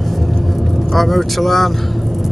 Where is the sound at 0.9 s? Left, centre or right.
Centre.